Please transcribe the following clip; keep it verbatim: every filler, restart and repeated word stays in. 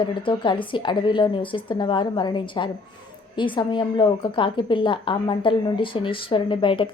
కలిసి అడవిలో నివసిస్తున్న వారు మరణించారు. ఈ సమయంలో ఒక కాకిపిల్ల ఆ మంటల నుండి శనీశ్వరుని బయటకు.